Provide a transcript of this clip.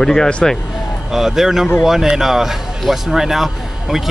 What do you guys think? They're number one in Western right now, and we